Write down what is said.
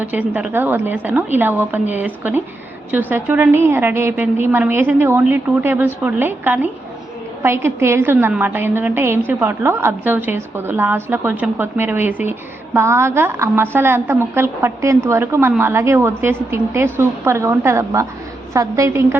వచ్చేసిన తర్వాత వదిలేసాను. ఇలా ఓపెన్ చేసుకొని చూస్తే చూడండి రెడీ అయిపోయింది. మనం వేసింది ఓన్లీ 2 టేబుల్ స్పూన్లే, కానీ పైకి తేలుతుందనమాట. ఎందుకంటే ఏఎంసీ పాట్లో అబ్జర్వ్ చేసుకోదు. లాస్ట్లో కొంచెం కొత్తిమీర వేసి బాగా ఆ మసాలా అంతా ముక్కలు పట్టేంత వరకు మనం అలాగే వదిలేసి తింటే సూపర్గా ఉంటుంది అబ్బా. సద్ద అయితే ఇంకా.